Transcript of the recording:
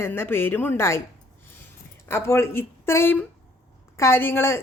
എന്ന പേരുമുണ്ടായി. അപ്പോൾ ഇത്രയും കാര്യങ്ങൾ.